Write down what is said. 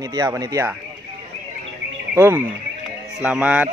Panitia, panitia. Om, selamat.